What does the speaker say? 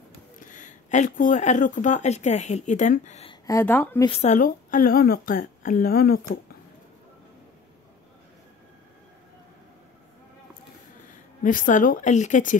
الكوع، الركبة، الكاحل. إذن هذا مفصل العنق، العنق. مفصل الكتف.